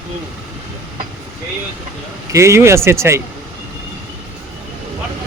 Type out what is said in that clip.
KUSHI.